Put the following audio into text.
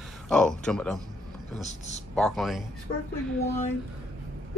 Oh, jump up the sparkling. Sparkling wine.